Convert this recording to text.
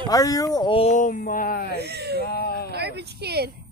Are you? Oh my God. Garbage kid.